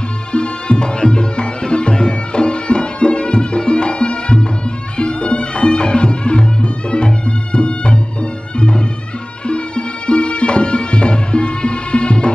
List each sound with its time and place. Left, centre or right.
0.3 s music: left